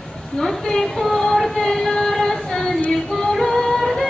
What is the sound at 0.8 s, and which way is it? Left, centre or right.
Female singing, centre.